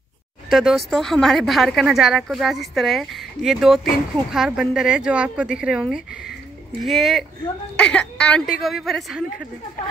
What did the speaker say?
तो दोस्तों हमारे बाहर का नज़ारा कुछ आज इस तरह है। ये 2-3 खूंखार बंदर है जो आपको दिख रहे होंगे। ये आंटी को भी परेशान कर रहे हैं।